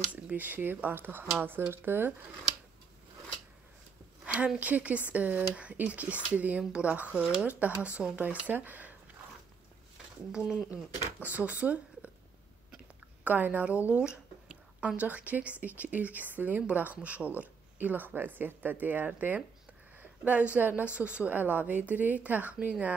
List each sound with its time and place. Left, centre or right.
0.1 s a woman's voice: right
4.6 s a woman's voice: right
10.3 s speech: centre
10.7 s speech: right
13.2 s a woman's voice: right
13.8 s a sound: right
15.0 s a woman's voice: right